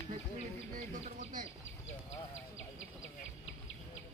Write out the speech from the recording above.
তোদের মধ্যে।